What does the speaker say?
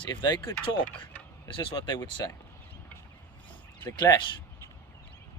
If they could talk, this is what they would say. The Clash.